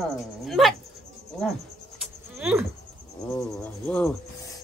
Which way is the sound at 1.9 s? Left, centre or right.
Centre.